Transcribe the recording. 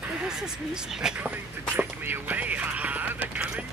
What is this music? They're coming to take me away, ha-ha. They're coming.